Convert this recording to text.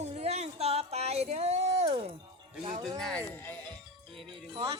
เรื่องต่อไปเด้อ ถึงหน้าไอ้ ขอ